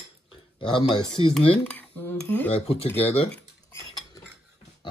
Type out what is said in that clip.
I have my seasoning that I put together.